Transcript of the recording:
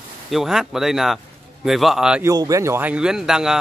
Yêu hát. Và đây là người vợ yêu bé nhỏ Hanh Nguyễn đang.